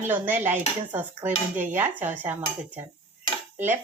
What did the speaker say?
ഒന്ന് ലൈക്കും സബ്സ്ക്രൈബും ചെയ്യുക. ശോശാമ്മ കിച്ചൺ അല്ലേ.